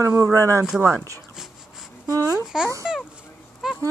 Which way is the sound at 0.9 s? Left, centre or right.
Right.